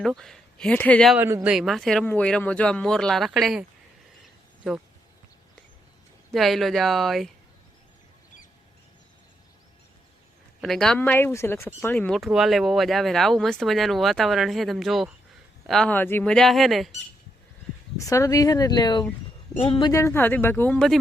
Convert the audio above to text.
હેઠે જવાનું જ નહીં, માથે રમવું હોય રમો. જો આમ મોરલા રખડે હે, જો જાય લો જાય. અને ગામમાં આવ્યું છે લગભગ પાણી મોટરું હાલે એવો અવાજ આવે. આવું મસ્ત મજાનું વાતાવરણ છે, તમે જો. આહા, જી મજા છે ને. શરદી છે ને એટલે ઊંઘ મજા નથી આવતી, બાકી ઊંઘ બધી.